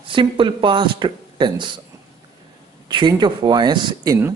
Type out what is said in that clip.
Simple past tense. Change of voice in